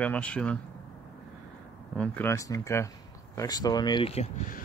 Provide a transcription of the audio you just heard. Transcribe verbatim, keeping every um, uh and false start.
Машина. Вон красненькая. Так что в Америке.